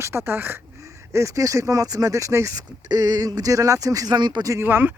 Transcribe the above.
Warsztatach z pierwszej pomocy medycznej, gdzie relacją się z Wami podzieliłam.